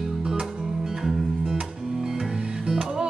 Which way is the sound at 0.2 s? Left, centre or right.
Centre.